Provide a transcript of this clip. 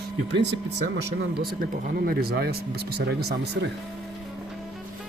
І в принципі ця машина досить непогано нарізає безпосередньо саме сири.